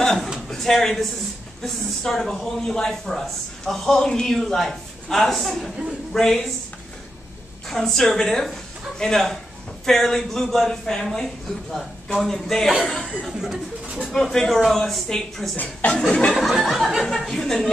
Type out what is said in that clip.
Terry, this is the start of a whole new life for us. A whole new life. Us, raised conservative, in a fairly blue-blooded family. Blue blood. Going in there, Figueroa State Prison. Even the